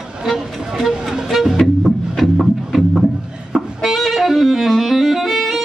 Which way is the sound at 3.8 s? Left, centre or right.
Centre.